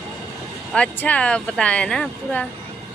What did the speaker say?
अच्छा बताया ना पूरा।